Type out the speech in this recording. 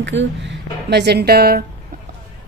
Magenta.